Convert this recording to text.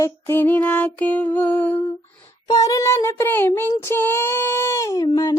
శక్తిని నాకివ్వు, పరులను ప్రేమించే మన.